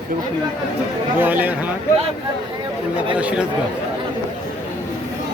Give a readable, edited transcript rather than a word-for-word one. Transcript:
বোয়ালিয়ার Hat, Ullapara, Sirajganj.